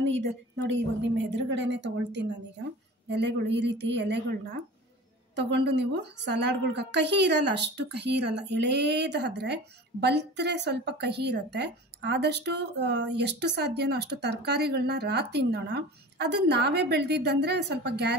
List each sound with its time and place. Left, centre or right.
0.0 s a woman's voice: right